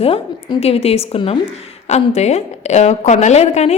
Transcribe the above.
ఇంక ఇవి తీసుకున్నాం అంతే. కొనలేదు కానీ.